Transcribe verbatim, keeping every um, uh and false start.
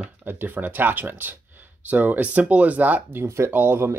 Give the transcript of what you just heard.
A different attachment. So as simple as that, you can fit all of them.